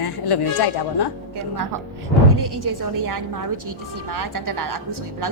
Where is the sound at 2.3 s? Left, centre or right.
Right.